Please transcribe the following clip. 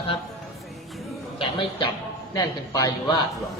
ครับ จะไม่จับแน่นเกินไปหรือว่าหลวม